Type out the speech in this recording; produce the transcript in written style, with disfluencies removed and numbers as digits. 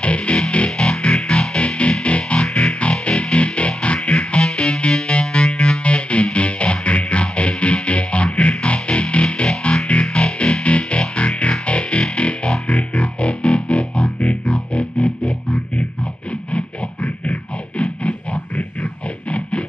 (no speech)